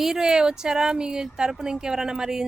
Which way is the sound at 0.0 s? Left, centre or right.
Centre.